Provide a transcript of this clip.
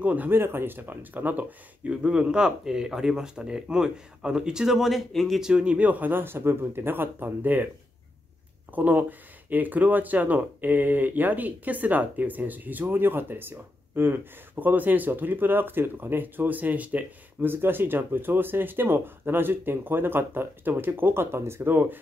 グを滑らかにした感じかなという部分がありましたね。もう、一度もね、演技中に目を離した部分ってなかったんで、このクロアチアのヤリ・ケスラーっていう選手、非常に良かったですよ。うん。他の選手はトリプルアクセルとかね、挑戦して、難しいジャンプ挑戦しても70点超えなかった人も結構多かったんですけど、